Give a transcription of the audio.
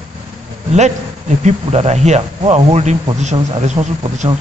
Let the people that are here who are holding positions and responsible positions.